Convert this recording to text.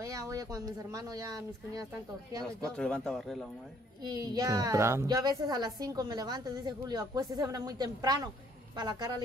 Ella, oye, cuando mis hermanos ya, mis cuñadas están torteando. A las 4 levanta a barrer la mamá, ¿eh? Y ya, Temprano. Yo a veces a las 5 me levanto y dice Julio, acuéstese muy temprano, para la cara.